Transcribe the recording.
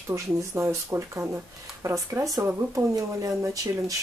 Тоже не знаю, сколько она раскрасила, выполнила ли она челлендж.